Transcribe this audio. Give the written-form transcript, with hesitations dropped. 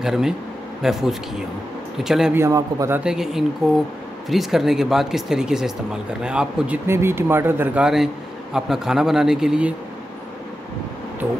घर में महफूज किए हों। तो चलें अभी हम आपको बताते हैं कि इनको फ्रीज़ करने के बाद किस तरीके से इस्तेमाल करना है। आपको जितने भी टमाटर दरकार हैं अपना खाना बनाने के लिए, तो।